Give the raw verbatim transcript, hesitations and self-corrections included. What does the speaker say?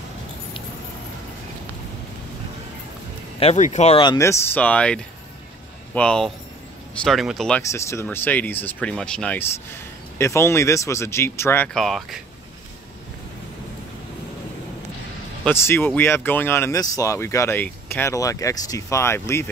Every car on this side, well, starting with the Lexus to the Mercedes, is pretty much nice. If only this was a Jeep Trackhawk. Let's see what we have going on in this slot. We've got a Cadillac X T five leaving.